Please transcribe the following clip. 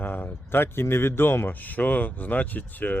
Так і невідомо, що значить.